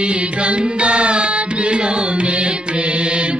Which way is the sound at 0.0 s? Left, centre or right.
Right.